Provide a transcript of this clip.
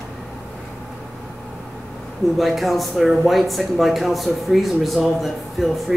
Moved by Councillor White, second by Councillor Friesen, resolved that Phil